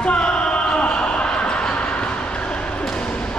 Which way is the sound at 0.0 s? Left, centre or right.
Left.